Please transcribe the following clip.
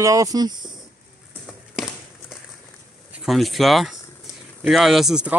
Laufen. Ich komme nicht klar. Egal, das ist drauf.